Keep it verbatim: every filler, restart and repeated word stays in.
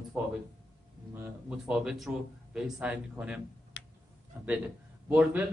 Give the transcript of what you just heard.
متفاوت متفاوت رو به سعی می‌کنه بده. بوردول.